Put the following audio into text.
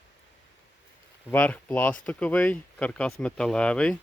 Верх пластиковий, каркас металевий.